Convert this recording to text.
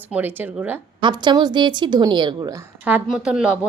মরিচের গুঁড়া, হাফ চামচ দিয়েছি ধনিয়ার গুঁড়া, স্বাদ মতন লবণ।